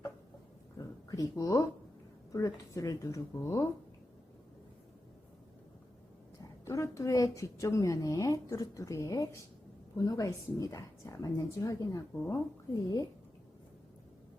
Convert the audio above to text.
그리고 블루투스를 누르고, 자, 뚜루뚜루의 뒤쪽 면에 뚜루뚜루의 번호가 있습니다. 자, 맞는지 확인하고 클릭.